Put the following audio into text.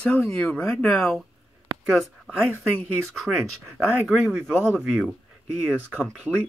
Telling you right now, because I think he's cringe. I agree with all of you. He is completely.